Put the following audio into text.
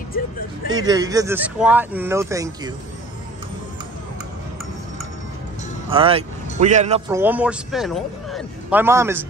He did the squat and no thank you. All right, we got enough for one more spin. Hold on. My mom is